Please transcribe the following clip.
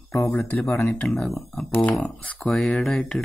പ്രോബ്ലത്തിൽ പറഞ്ഞിട്ടുണ്ടാകും. അപ്പോൾ സ്ക്വയേർഡായിട്ട്.